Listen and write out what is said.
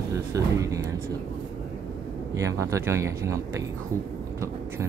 这是玉莲子，研发浙江沿线的北湖的。